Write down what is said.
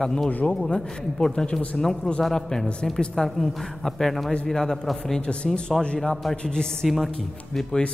No jogo, né? Importante você não cruzar a perna, sempre estar com a perna mais virada para frente assim, só girar a parte de cima aqui. Depois